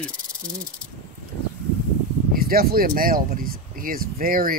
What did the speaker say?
He's definitely a male, but he is very